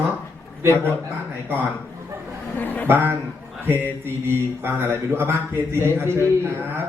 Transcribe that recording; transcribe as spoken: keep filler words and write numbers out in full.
เด็ก เอาจากบ้านไหนก่อน บ้าน เค จี ดี บ้านอะไรไม่รู้เอาบ้าน เค จี ดี เอาเชิญครับ